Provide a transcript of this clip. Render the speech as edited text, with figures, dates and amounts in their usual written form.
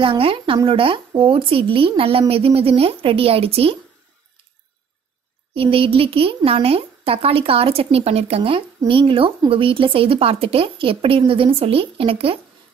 தாங்க நம்மளோட ஓட்ஸ் இட்லி நல்லா மெது மெதுன்னு ரெடி ஆயிடுச்சு. இந்த இட்லிக்கு நான் தக்காளி கார சட்னி பண்ணியிருக்கேங்க. நீங்களும் உங்கள் வீட்டில் செய்து பார்த்துட்டு எப்படி இருந்ததுன்னு சொல்லி எனக்கு